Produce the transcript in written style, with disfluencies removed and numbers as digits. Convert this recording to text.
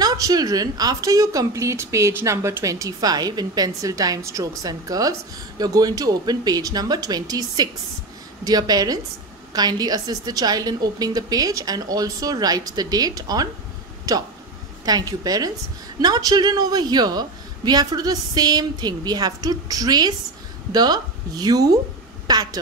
Now children, after you complete page number 25 in Pencil Time Strokes and Curves, you're going to open page number 26. Dear parents, kindly assist the child in opening the page and also write the date on top. Thank you, parents. Now children, over here, we have to do the same thing. We have to trace the U pattern.